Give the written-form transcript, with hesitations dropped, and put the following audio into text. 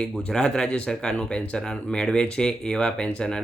ગુજરાત રાજ્ય સરકારનું પેન્શન મેળવે છે એવા પેન્શનર.